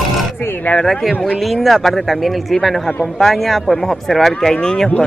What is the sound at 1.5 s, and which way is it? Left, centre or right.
Speech, centre.